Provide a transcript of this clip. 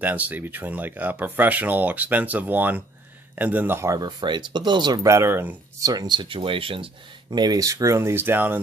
Density between like a professional, expensive one and then the Harbor Freights. But those are better in certain situations. Maybe screwing these down.